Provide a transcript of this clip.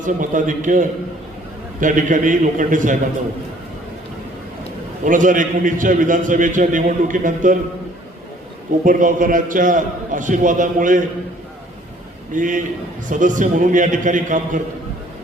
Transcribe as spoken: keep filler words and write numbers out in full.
मताधिक्य त्या ठिकाणी लोखंडे साहेबांना होतं. दोन हजार एकोणीसच्या विधानसभेच्या निवडणुकीनंतर कोपरगावकरांच्या आशीर्वादामुळे मी सदस्य म्हणून या ठिकाणी काम करतो.